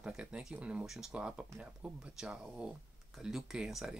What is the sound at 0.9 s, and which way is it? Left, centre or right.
Speech, centre.